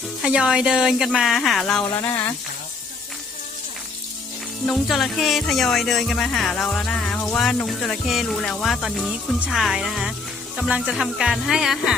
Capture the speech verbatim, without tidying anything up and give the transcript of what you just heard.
ทยอยเดินกันมาหาเราแล้วนะคะ นุ้งจระเข้ทยอยเดินกันมาหาเราแล้วนะคะ เพราะว่านุ้งจระเข้รู้แล้วว่าตอนนี้คุณชายนะคะกำลังจะทำการให้อาหาร